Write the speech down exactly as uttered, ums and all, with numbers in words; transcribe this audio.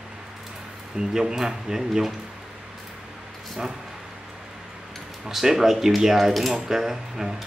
Hình dung ha, dễ hình dung đó. Hoặc xếp lại chiều dài cũng ok nè.